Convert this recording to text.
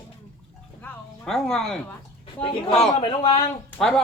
ไปลงวาง ไปกินข้าวไปลงวาง ไป